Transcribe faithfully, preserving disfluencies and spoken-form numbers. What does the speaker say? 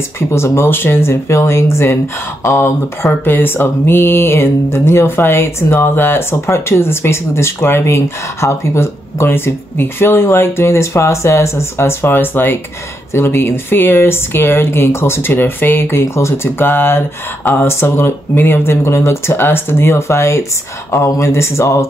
People's emotions and feelings and um, the purpose of me and the neophytes and all that. So part two is basically describing how people are going to be feeling like during this process, as, as far as like they're gonna be in fear, scared, getting closer to their faith, getting closer to God. Uh, so we're gonna, many of them are gonna look to us, the neophytes, um, when this is all